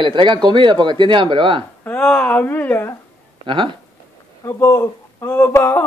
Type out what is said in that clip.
Le traigan comida porque tiene hambre, va. Ah, mira. Ajá.